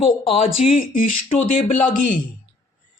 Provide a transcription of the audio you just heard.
আজি ইষ্টদেব লাগি।